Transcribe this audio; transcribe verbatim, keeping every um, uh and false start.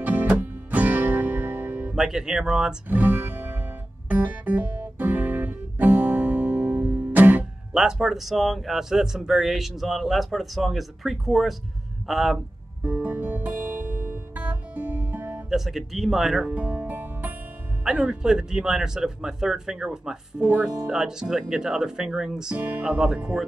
Might get hammer-ons. Last part of the song, uh, so that's some variations on it. Last part of the song is the pre-chorus. Um, that's like a D minor. I normally play the D minor instead of with my third finger, with my fourth, uh, just because I can get to other fingerings of other chords.